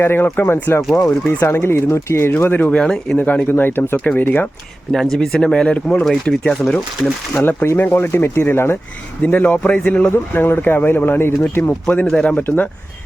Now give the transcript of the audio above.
കാര്യങ്ങളൊക്കെ മനസ്സിലാക്കുക. ഒരു പീസാണെങ്കിൽ 270 രൂപയാണ് ഇന്ന് കാണിക്കുന്ന ഐറ്റംസൊക്കെ വരിക. പിന്നെ 5 പീസിന്റെ മേലെ എടുക്കുമ്പോൾ റേറ്റ് വ്യത്യാസം വരും. പിന്നെ നല്ല പ്രീമിയം ക്വാളിറ്റി മെറ്റീരിയലാണ്. ഇതിന്റെ ലോ പ്രൈസിലുള്ളതും ഞങ്ങളുടെ അവൈലബിൾ ആണ്. 230-ന് തരാൻ പറ്റുന്ന.